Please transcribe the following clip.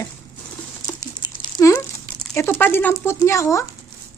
Ito pa dinampot niya, oh.